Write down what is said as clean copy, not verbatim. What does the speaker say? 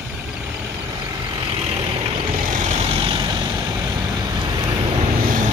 (no speech)